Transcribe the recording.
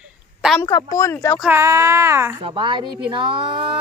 ตำข้าวปุ้นเจ้าค่ะ สบายดีพี่น้อ